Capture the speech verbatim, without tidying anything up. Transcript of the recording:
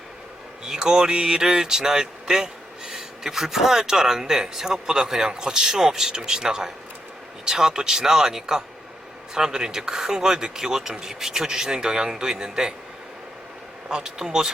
이 거리를 지날 때 되게 불편할 줄 알았는데 생각보다 그냥 거침없이 좀 지나가요. 이 차가 또 지나가니까 사람들이 이제 큰 걸 느끼고 좀 비켜주시는 경향도 있는데, 아, 어쨌든 뭐.